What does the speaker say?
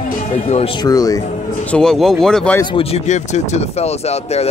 Like yours truly. So what advice would you give to the fellas out there?